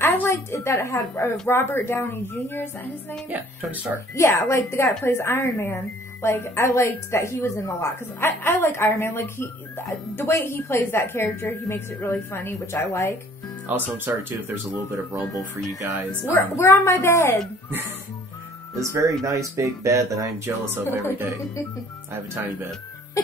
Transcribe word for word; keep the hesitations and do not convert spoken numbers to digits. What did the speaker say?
I liked it that it had uh, Robert Downey Junior, is that his name? Yeah, Tony Stark. Yeah, like the guy that plays Iron Man. Like, I liked that he was in a lot, because I, I like Iron Man. Like, he, the way he plays that character, he makes it really funny, which I like. Also, I'm sorry, too, if there's a little bit of rumble for you guys. Um, We're, we're on my bed. This very nice big bed that I'm jealous of every day. I have a tiny bed.